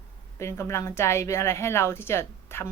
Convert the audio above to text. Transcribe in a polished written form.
เป็นกำลังใจเป็นอะไรให้เราที่จะทำ